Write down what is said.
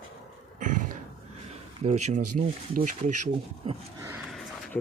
До речі, у нас знов дощ пройшов.